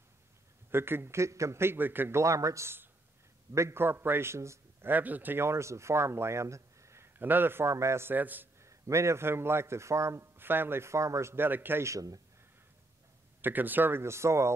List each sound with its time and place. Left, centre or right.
0.7 s a man's voice: right
4.8 s a man's voice: right
7.2 s a man's voice: right
8.1 s a man's voice: right
8.5 s a man's voice: right
11.8 s speech: right
13.4 s a man's voice: right